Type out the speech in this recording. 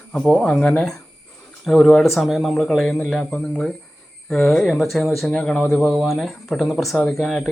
അപ്പോൾ അങ്ങനെ ഒരുപാട് സമയം നമ്മൾ കളയുന്നില്ല. അപ്പോൾ നിങ്ങൾ എന്താ ചെയ്യുന്നത് വെച്ച് കഴിഞ്ഞാൽ ഗണപതി ഭഗവാനെ പെട്ടെന്ന് പ്രസാദിക്കാനായിട്ട്.